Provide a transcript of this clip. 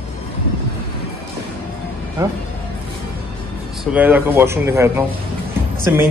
हाँ so guys आपको washroom दिखा देता हूँ। ऐसे मेन।